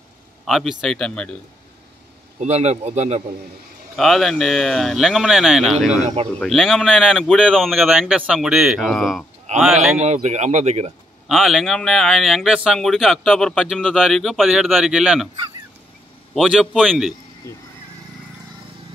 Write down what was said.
Office site అమ్మాడు. కాదండి, లింగమనేని ఆయన, లింగమనేని ఆయన గుడి ఏదో ఉంది కదా, వెంకటేశ్వర స్వామి గుడి. దగ్గర లింగమనే ఆయన వెంకటేశ్వర స్వామి గుడికి అక్టోబర్ 18వ తారీఖు 17వ తారీఖు వెళ్ళాను. ఓ చెప్పు పోయింది.